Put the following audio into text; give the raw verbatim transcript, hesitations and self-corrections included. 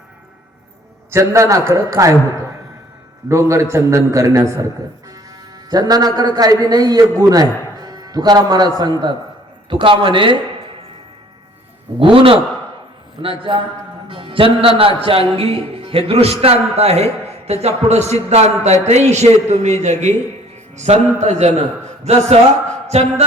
चंदनाकडं काय होतं? डोंगर चंदन करण्यासारखं चंदनाकडं काय बी नाही, एक गुण आहे. तुकाराम महाराज सांगतात, तुका म्हणे गुण कुणाच्या? चंदनाच्या अंगी. हे दृष्टांत आहे, त्याच्या पुढं सिद्धांत आहे. तैशे तुम्ही जगी संत जन. जसं चंदन.